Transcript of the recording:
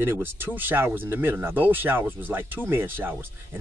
Then it was two showers in the middle. Now those showers was like two-man showers. And